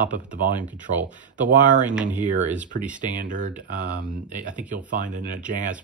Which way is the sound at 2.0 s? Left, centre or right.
Right.